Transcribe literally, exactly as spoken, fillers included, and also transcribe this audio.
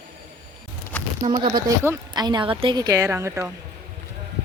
നമുക്കപ്പോഴത്തേക്കും അതിനകത്തേക്ക് കയറാം കേട്ടോ.